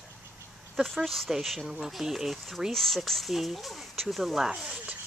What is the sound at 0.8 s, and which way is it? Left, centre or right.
Speech, centre.